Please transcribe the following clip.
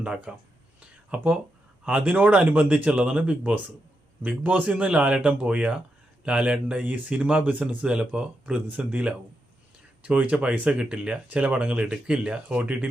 ഉണ്ടാക്കാം. അപ്പോൾ അതിനോടനുബന്ധിച്ചുള്ളതാണ് big boss. Big ബോസിൽ നിന്ന് ലാലേട്ടൻ പോയാൽ ലാലേട്ടന്റെ ഈ സിനിമാ ബിസിനസ് ചിലപ്പോൾ പ്രതിസന്ധിയിലാവും. ചോദിച്ച പൈസ കിട്ടില്ല, ചില പടങ്ങൾ എടുക്കില്ല, OTT.